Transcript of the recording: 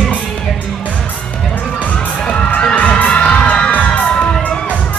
แกดีนะแกต้องไม่